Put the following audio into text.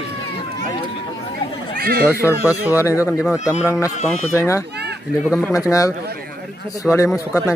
Da·o sualgipa sualengjok, indiba mitamrangna sokangkujaenga. Indiba gimikna chinga sualeming sokatna.